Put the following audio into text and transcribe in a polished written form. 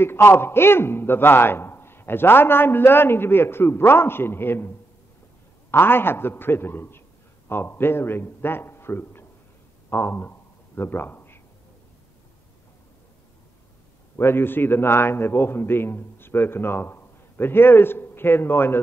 Of him, the vine. As I'm learning to be a true branch in him, I have the privilege of bearing that fruit on the branch. Well, you see the nine, they've often been spoken of. But here is Ken Moyna.